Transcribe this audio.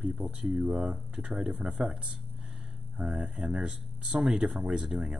People to try different effects. And there's so many different ways of doing it.